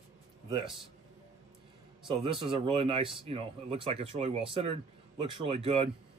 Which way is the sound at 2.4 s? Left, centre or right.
Centre.